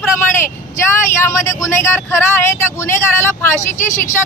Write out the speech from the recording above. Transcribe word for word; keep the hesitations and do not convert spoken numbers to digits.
प्रमाणे ज्या यामध्ये गुन्हेगार खरा आहे, त्या गुन्हेगाराला फाशीची शिक्षा.